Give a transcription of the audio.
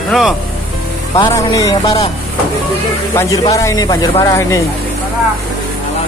No. Parah nih, parah. Banjir parah ini, banjir parah ini.